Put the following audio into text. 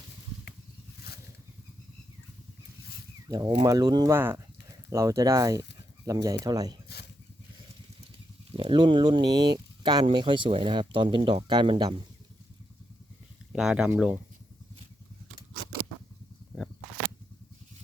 เดี๋ยวมาลุ้นว่า เราจะได้ลำไยเท่าไหร่ รุ่นนี้ก้านไม่ค่อยสวยนะครับ ตอนเป็นดอกก้านมันดำ ลาดำลง ครับ